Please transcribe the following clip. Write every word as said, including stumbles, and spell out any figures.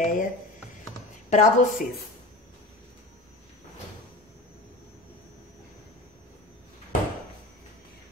Pra vocês.